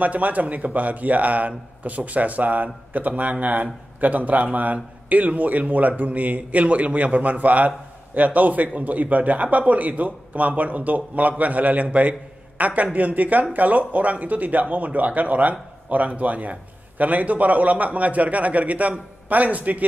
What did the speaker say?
Macam-macam ini kebahagiaan, kesuksesan, ketenangan, ketentraman, ilmu-ilmu laduni, ilmu-ilmu yang bermanfaat, ya taufik untuk ibadah, apapun itu, kemampuan untuk melakukan hal-hal yang baik akan dihentikan kalau orang itu tidak mau mendoakan orang tuanya. Karena itu para ulama mengajarkan agar kita paling sedikit.